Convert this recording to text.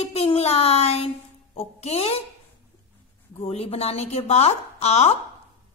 Sleeping line. Okay, गोली बनाने के बाद आप।